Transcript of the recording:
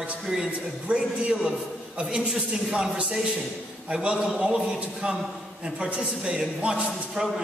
Experience a great deal of interesting conversation. I welcome all of you to come and participate and watch these programs.